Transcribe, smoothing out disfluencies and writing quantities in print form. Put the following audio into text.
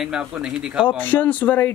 मैं आपको नहीं दिखा पाऊंगा। Options variety.